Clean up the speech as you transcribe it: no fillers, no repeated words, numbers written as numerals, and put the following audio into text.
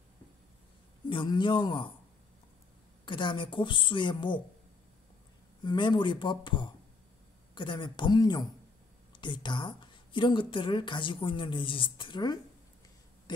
명령어, 그 다음에 곱수의 몫, 메모리 버퍼, 그 다음에 범용 데이터, 이런 것들을 가지고 있는 레지스터를.